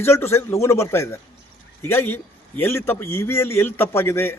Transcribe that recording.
Result ಸಹಿತ ಲಘುನ ಬರ್ತಾ ಇದೆ. ಹೀಗಾಗಿ ಎಲ್ಲಿ ತಪ್ಪು, EVಯಲ್ಲಿ ಎಲ್ಲಿ ತಪ್ಪಾಗಿದೆ.